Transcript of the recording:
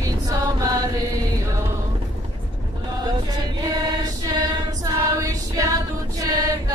Dziewico Maryjo, do Ciebie się cały świat ucieka.